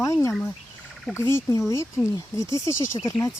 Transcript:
У квітні-липні 2014.